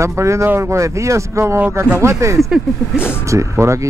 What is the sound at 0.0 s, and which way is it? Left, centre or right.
Speech, right.